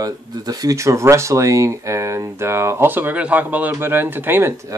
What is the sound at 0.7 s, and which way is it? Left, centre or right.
Speech, right.